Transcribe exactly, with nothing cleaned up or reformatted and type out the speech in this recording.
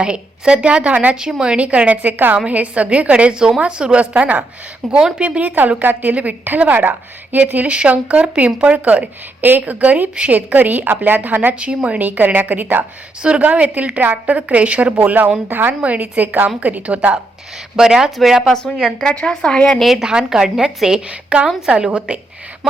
आहे. सध्या धानाची मळणी करण्याचे काम हे सगळीकडे जोमात सुरू असताना गोंडपिंपरी तालुक्यातील विठ्ठलवाडा येथील शंकर पिंपळकर एक गरीब शेतकरी आपल्या धानाची मळणी करण्याकरिता सुरगाव येथील ट्रॅक्टर क्रेशर बोलावून धान मळणीचे काम करीत होता. बऱ्याच वेळापासून यंत्राच्या सहाय्याने धान काढण्याचे काम चालू होते.